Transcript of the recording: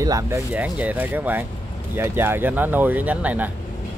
Chỉ làm đơn giản vậy thôi các bạn. Giờ chờ cho nó nuôi cái nhánh này nè.